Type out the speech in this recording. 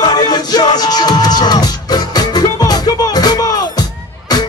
Come on, come on, come on!